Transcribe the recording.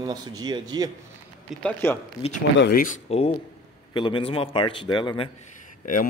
No nosso dia a dia. E tá aqui, ó, vítima da vez, ou pelo menos uma parte dela, né? É uma